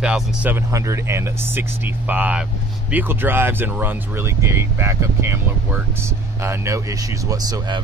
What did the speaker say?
765. Vehicle drives and runs really great. Backup camera works, no issues whatsoever.